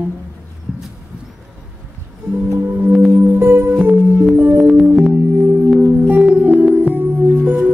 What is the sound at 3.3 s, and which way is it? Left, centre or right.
Music, right.